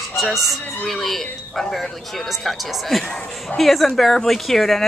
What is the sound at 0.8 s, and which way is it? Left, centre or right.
A woman's voice, centre.